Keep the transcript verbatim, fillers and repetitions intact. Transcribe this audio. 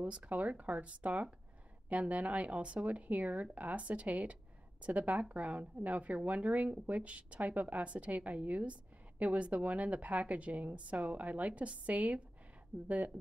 Colored cardstock, and then I also adhered acetate to the background. Now, if you're wondering which type of acetate I used, it was the one in the packaging. So I like to save the,